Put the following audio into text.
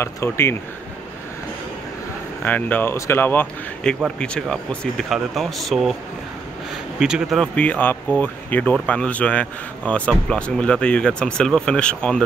R13। And उसके अलावा एक बार पीछे का आपको सीट दिखा देता हूँ। सो पीछे की तरफ भी आपको ये डोर पैनल्स जो हैं सब प्लास्टिक मिल जाते हैं। You get some silver finish on the